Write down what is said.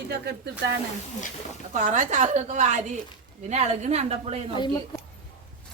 ഇതൊക്കെ എടുത്തിട്ടാണ് കൊറേ ചാക്കൊക്കെ വാരി പിന്നെ ഇളകണ കണ്ടപ്പോഴേ നോക്കി.